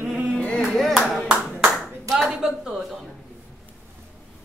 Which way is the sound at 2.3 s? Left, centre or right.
Centre.